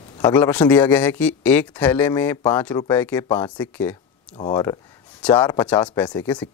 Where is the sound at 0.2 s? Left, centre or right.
Centre.